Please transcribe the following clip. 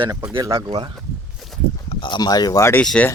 અને પગે લાગવા. આ મારી વાડી છે.